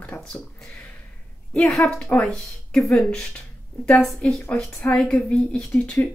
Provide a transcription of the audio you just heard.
Dazu. Ihr habt euch gewünscht, dass ich euch zeige, wie ich die